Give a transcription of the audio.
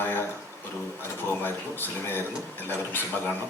ഒരു അനുഭവമായിരുന്നു, സിനിമയായിരുന്നു. എല്ലാവരും സിനിമ കാണണം.